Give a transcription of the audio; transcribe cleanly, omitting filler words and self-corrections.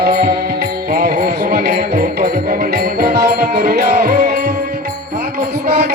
वाहो सुमने तो पद कमले प्रणाम करूया हो. आत्मसुखा.